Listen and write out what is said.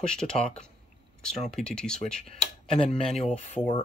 Push to talk, external PTT switch, and then manual for